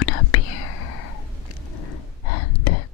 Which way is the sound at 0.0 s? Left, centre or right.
Left.